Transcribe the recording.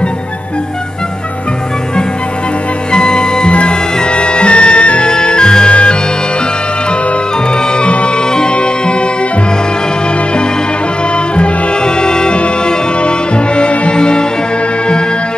(no speech)